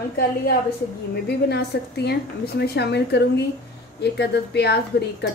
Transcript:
कर लिया। आप इसे घी में भी बना सकती हैं। अब इसमें शामिल करूँगी एक अदद प्याज बारीक।